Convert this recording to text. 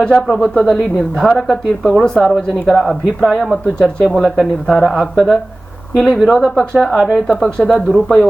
ಪ್ರಜಾಪ್ರಭುತ್ವದಲ್ಲಿ ನಿರ್ಧಾರಕ ತೀರ್ಪುಗಳು ಸಾರ್ವಜನಿಕರ ಅಭಿಪ್ರಾಯ ಮತ್ತು ಚರ್ಚೆ ಮೂಲಕ ನಿರ್ಧಾರ ಆಗ್ತದ. ಇಲ್ಲಿ ವಿರೋಧ ಪಕ್ಷ ಆಡಳಿತ ಪಕ್ಷದ ದುರುಪಯೋಗ.